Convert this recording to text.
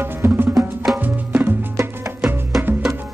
(no speech)